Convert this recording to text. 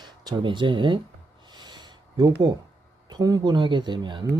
자, 그러면 이제 요거 통분하게 되면